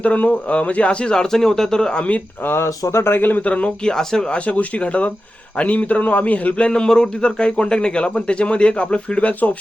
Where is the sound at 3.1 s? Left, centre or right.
Left.